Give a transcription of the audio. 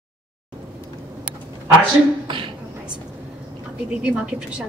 Action. आप देवी माँ के प्रसाद।